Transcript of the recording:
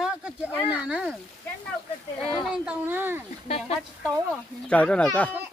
Tsaws rau ntawm koj.